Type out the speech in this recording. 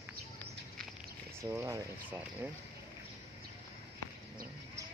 The solar inside.